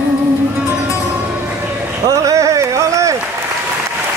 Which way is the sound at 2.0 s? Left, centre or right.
Right.